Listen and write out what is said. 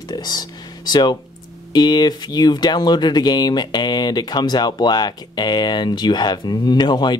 This. So if you've downloaded a game and it comes out black and you have no idea